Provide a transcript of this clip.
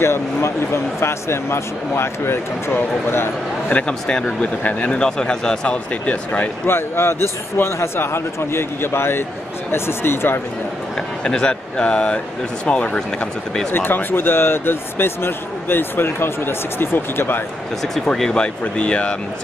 Even faster and much more accurate control over that. And it comes standard with the pen, and it also has a solid-state disk, right? Right. This one has a 128 gigabyte SSD drive in there. Okay. And is that, there's a smaller version that comes with the base model, right? It comes with the base version comes with a 64 gigabyte. So 64 gigabyte for the